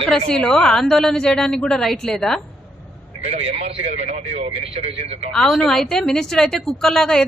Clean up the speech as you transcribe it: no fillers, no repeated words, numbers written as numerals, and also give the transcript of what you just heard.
డెమోక్రసీలో ఆందోళన చేయడానికి కూడా రైట్ లేదా? మేడం, ఎంఆర్సీ కదా మేడం, అది మినిస్టర్ రెసిడెన్సీ. అవును, అయితే మినిస్టర్ అయితే కుక్కలాగా.